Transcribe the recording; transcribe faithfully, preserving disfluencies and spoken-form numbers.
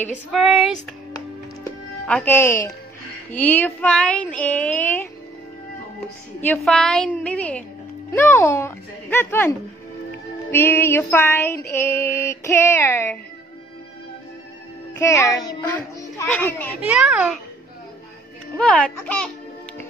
Babies first. Okay. You find a... You find, baby. No, that one. We, you find a care. Care. Yeah. What? Okay.